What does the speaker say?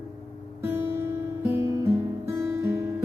(no speech)